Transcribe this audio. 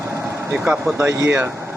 Яка подає.